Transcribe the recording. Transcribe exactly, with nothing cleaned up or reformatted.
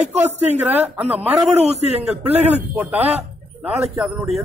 மைக்கோஸ்டிங்கிற அந்த மரபணு ஊசி எங்கள் பிள்ளைகளுக்கு போட்டா நாளைக்கு அதனுடைய.